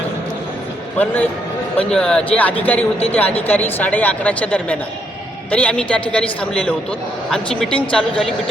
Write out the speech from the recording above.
पण पण जे अधिकारी होते ते अधिकारी 11:30च्या दरम्यान आले, तरी आम्ही त्या ठिकाणीच थांबलेलो होतो. आमची मिटिंग चालू झाली. मिटिंग.